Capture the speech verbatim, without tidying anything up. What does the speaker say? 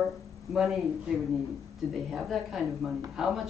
Money they would need. Did they have that kind of money? How much?